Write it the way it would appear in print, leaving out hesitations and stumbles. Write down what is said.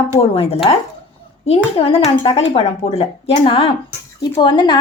போடுவேன் இதில். இன்றைக்கி வந்து நான் தக்காளி பழம் போடலை. ஏன்னா இப்போ வந்து நான்